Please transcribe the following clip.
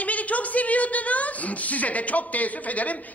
Beni çok seviyordunuz. Size de çok teessüf ederim.